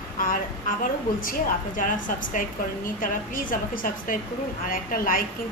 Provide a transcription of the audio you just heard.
আর আবারও বলছি, আপনারা যারা সাবস্ক্রাইব করেননি তারা প্লিজ আমাকে সাবস্ক্রাইব করুন, আর একটা লাইক কিন্তু।